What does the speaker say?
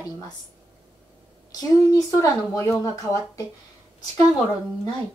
ります。急に空の模様が変わって、近頃にない。